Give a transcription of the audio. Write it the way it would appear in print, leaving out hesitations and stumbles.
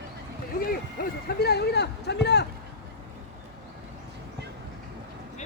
여기 여기 여기 찬민아 여기다 찬민아.